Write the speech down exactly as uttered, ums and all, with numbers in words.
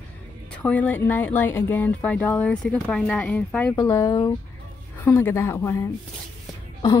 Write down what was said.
Toilet nightlight, again, five dollars. You can find that in Five Below. Look at that one. Oh.